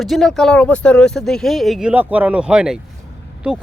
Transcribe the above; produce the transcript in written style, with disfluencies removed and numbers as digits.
Original colour অবস্থায় রয়েছে দেখেই এইগুলো করানো হয় নাই। তো।